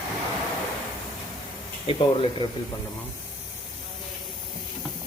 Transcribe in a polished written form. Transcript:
இப்போ 1 litre fill பண்ணுறோம் ma'am.